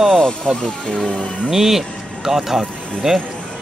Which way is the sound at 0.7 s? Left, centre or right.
Left.